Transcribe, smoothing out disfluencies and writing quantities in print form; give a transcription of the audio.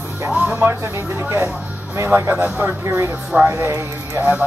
Weekend too much? I mean, did it get? I mean, like on that third period of Friday, you had like.